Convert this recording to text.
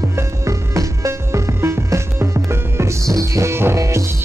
Essential Corpse.